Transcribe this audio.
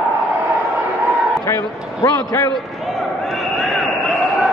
Caleb, run, Caleb.